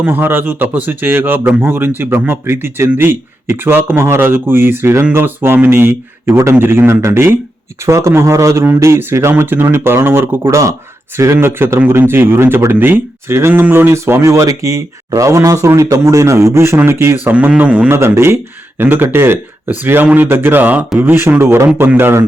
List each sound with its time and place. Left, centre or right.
0.0 s a man's voice: right
17.6 s a man's voice: centre
17.8 s a man's voice: right